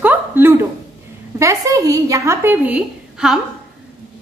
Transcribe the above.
को लूडो। वैसे ही यहाँ पे भी हम।